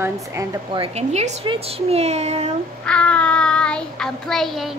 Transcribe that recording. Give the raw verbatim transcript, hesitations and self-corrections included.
And the pork. And here's Rich Miel. Hi, I'm playing.